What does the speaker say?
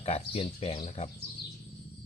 ากาศเปลี่ยนแปลงนะครับ